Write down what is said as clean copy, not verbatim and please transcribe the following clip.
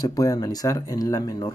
Se puede analizar en la menor.